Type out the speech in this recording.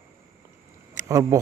और।